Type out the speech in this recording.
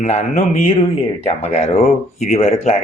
నన్ను మీరు ఏమిటి అమ్మగారు, ఇది వరకులాగా.